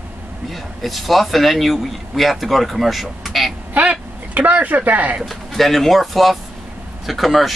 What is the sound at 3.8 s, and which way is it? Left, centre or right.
Speech, right.